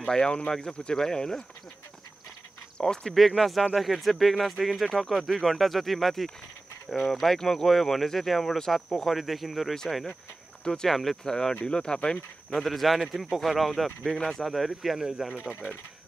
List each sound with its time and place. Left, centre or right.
0.1 s speech: left
2.8 s speech: centre
3.2 s speech: centre
10.6 s speech: centre
10.9 s speech: centre
11.2 s speech: centre
12.5 s speech: centre
15.0 s speech: centre